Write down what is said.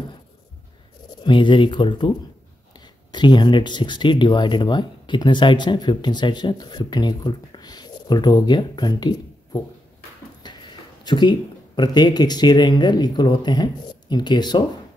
Measure equal to 360 divided by कितने sides हैं, 15 sides हैं, तो 15 इक्वल टू हो गया 24। चूँकि प्रत्येक exterior angle equal होते हैं in case of.